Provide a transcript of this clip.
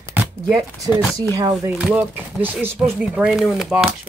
Yet to see how they look. This is supposed to be brand new in the box.